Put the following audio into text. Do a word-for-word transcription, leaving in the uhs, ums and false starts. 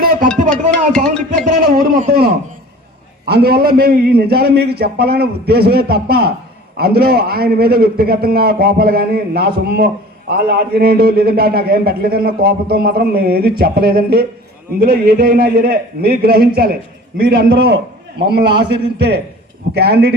కత్తి పట్టుకొని ఆ స్వామి తిప్పేస్తున్నాడు ఊరు మొత్తం. అందువల్ల మేము ఈ నిజాలు మీకు చెప్పాలనే ఉద్దేశమే తప్ప అందులో ఆయన మీద వ్యక్తిగతంగా కోపాలు కానీ, నా సొమ్ము వాళ్ళు ఆడినేడు లేదంటే నాకేం పెట్టలేదన్న కోపంతో మాత్రం మేము ఏది చెప్పలేదండి. ఇందులో ఏదైనా సరే మీరు గ్రహించాలి. మీరందరూ మమ్మల్ని ఆశీర్వదిస్తే క్యాండిడేట్.